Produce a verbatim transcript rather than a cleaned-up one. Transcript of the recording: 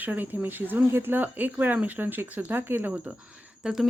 मिश्रण इथे मी शिजवून घेतलं. एक वेळा मिश्रण चेकसुद्धा केलं होतं. तर तुम्ही.